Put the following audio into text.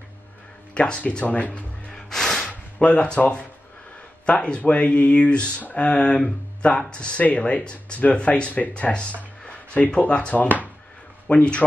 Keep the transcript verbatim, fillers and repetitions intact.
Gasket on it. Blow that off. That is where you use um, that to seal it, to do a face fit test. So you put that on. When you try